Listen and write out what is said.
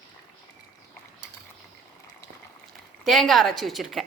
தேங்காய் அரைச்சி வச்சுருக்கேன்.